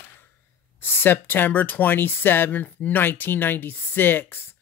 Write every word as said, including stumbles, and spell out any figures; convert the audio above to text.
September twenty-seventh, nineteen ninety-six.